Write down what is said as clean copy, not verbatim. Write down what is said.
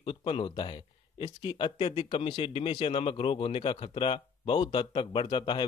उत्पन्न होता है। इसकी अत्यधिक कमी से डिमेंशिया नामक रोग होने का खतरा बहुत हद तक बढ़ जाता है।